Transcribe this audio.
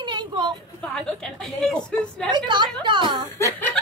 নেই গো। ভালো কেন? ওই কাপটা।